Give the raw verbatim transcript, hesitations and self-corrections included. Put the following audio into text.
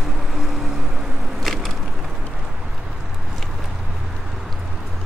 (no speech)